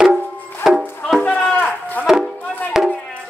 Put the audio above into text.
そしたらあまり引っ張んないでね。